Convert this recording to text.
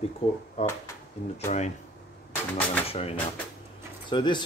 Be caught up in the drain. I'm not going to show you now. So this